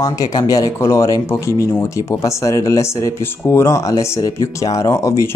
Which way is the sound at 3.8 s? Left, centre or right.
Left.